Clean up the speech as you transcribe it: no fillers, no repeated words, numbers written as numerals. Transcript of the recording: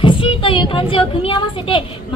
しいという漢字を組み合わせて。